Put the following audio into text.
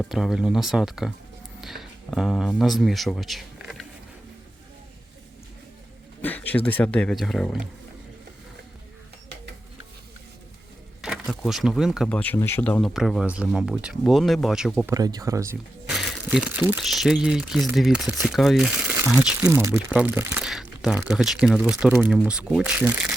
Правильно, насадка на змішувач. 69 гривень. Також новинка, бачу, нещодавно привезли, мабуть, бо не бачив попередніх разів. І тут ще є якісь, дивіться, цікаві гачки, мабуть, правда? Так, гачки на двосторонньому скотчі.